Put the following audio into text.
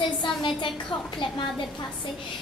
Ces hommes étaient complètement dépassés.